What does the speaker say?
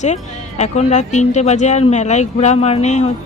এখন রাত 3টে বাজে, আর মেলায় ঘোরা মানে।